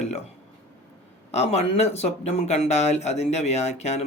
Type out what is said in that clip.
ആ മണ്ണ് സ്വപ്നം കണ്ടാൽ അതിന്റെ വ്യാഖ്യാനം.